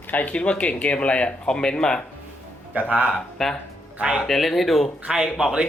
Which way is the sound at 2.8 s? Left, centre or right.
Right.